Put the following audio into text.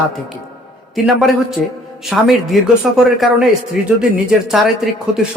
থেকে। 3 নম্বরে হচ্ছে স্বামীর দীর্ঘ সফরের কারণে স্ত্রী যদি নিজের চারিত্রিক ক্ষতির